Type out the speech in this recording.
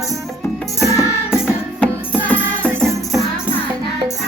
स्वागतम सुस्वागतम हा मानाचा.